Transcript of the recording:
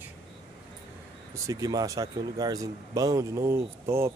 Conseguimos achar aqui um lugarzinho bom de novo, top.